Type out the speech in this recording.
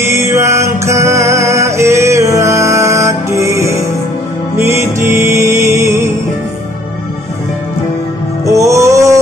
Iranka eradi nidi. Oh.